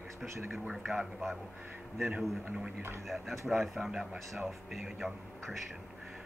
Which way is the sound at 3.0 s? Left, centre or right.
Centre.